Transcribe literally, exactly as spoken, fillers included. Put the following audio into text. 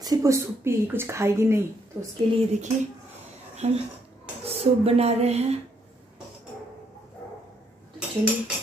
सिर्फ वो सूप पिएगी, कुछ खाएगी नहीं, तो उसके लिए देखिए हम सूप बना रहे हैं। तो चलिए।